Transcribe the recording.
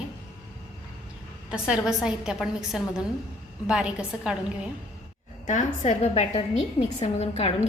तर सर्व साहित्य आपण मिक्सरमधून बारीक असं काढून घेऊया. आता सर्व बॅटर मी मिक्सरमधून काढून.